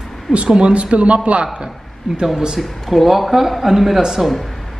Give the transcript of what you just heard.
Os comandos pela uma placa. Então você coloca a numeração.